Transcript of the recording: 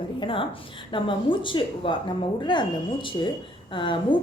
ஏன்னா நம்ம விடுற அந்த மூச்சு.